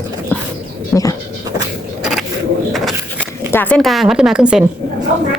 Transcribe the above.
นี่ค่ะ จากเส้นกลางวัดขึ้นมาครึ่งเซน